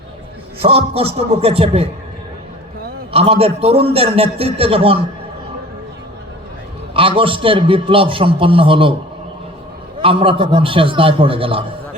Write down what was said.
সব কষ্ট বুকে চেপে আমাদের তরুণদের নেতৃত্বে যখন আগস্টের বিপ্লব সম্পন্ন হলো, আমরা তখন সেজদায় পড়ে গেলাম।